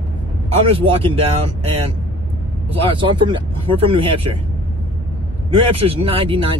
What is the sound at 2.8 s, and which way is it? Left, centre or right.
Speech, centre.